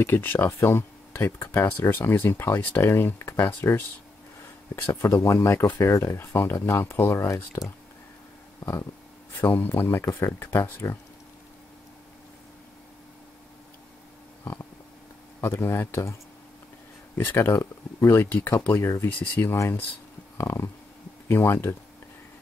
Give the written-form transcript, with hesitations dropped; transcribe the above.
Leakage film type capacitors. I'm using polystyrene capacitors, except for the 1 microfarad. I found a non-polarized film 1 microfarad capacitor. Other than that, you just got to really decouple your VCC lines. You want to